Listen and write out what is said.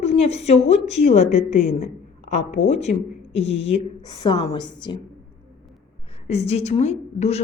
Всього тіла дитини, а потім і її самості. З дітьми дуже